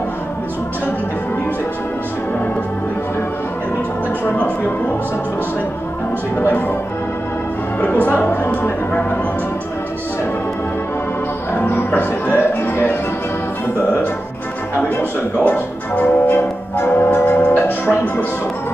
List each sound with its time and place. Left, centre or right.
4.3 s music: left
6.3 s music: left
7.8 s music: left
11.5 s music: left
15.0 s speech: left
16.8 s music: left